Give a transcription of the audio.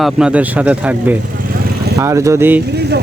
আপনাদের সাথে থাকবে। আর যদি